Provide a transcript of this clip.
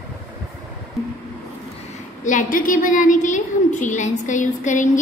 Letter के बनाने के लिए हम 3 लाइंस का यूज़ करेंगे।